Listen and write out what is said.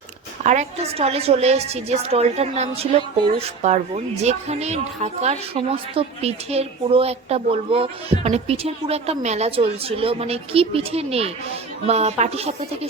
আর একটা স্টলে চলে এসেছি, যে স্টলটার নাম ছিল পৌষ পার্বণ, যেখানে ঢাকার সমস্ত পিঠের পুরো একটা বলবো মানে পিঠের পুরো একটা মেলা চলছিল। মানে কি পিঠে নেই, বা পাটিসাপটা থেকে।